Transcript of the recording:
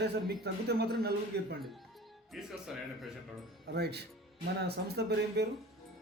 Sir, మీకు తగ్గితే మాత్రం నలుగురికి చెప్పండి. తీసుకొస్తాను నేను పేషెంట్. రైట్. మన సంస్థ పేరు ఏం పేరు?